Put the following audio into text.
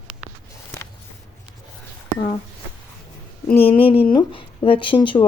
నేనే నిన్ను రక్షించు.